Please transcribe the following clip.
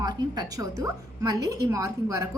Marking touch అవుతూ మళ్ళీ ఈ మార్కింగ్ వరకు.